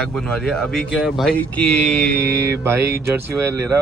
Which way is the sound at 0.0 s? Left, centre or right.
Centre.